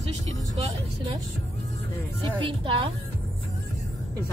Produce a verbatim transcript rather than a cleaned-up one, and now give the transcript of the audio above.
Vestidos igual esse, né? É. Se pintar.